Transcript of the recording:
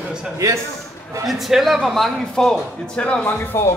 Yes. I tæller, hvor mange I får. I tæller, hvor mange I får.